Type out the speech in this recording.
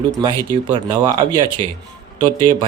ખેડૂત માહિતી ઉપર નવા આવ્યા છે તો તે.